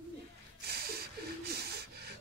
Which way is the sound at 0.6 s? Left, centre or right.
Right.